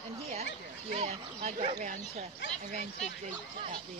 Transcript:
In here? Yeah, I got round to, I ran too deep out there.